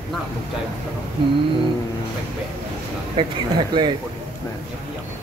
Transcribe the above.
น่าตกใจเหมือนกันเนาะ แปลกๆ แปลกๆเลย คนเงียบ